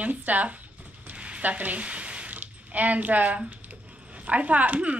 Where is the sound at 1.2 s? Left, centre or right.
Right.